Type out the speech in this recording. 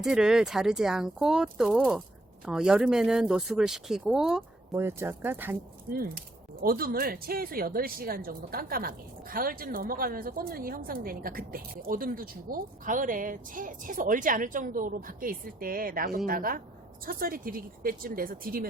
가지를 자르지 않고 또 여름에는 노숙을 시키고 뭐였죠 아까? 어둠을 최소 8시간 정도 깜깜하게, 가을쯤 넘어가면서 꽃눈이 형성되니까 그때 어둠도 주고, 가을에 최소 얼지 않을 정도로 밖에 있을 때 놔뒀다가 첫서리 들일 때쯤 돼서 들이면.